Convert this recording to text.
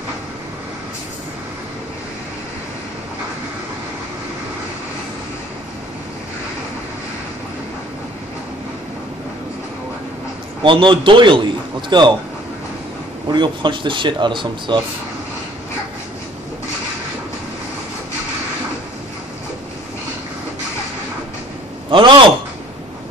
Well, no doily. Let's go. We're gonna go punch the shit out of some stuff. Oh no!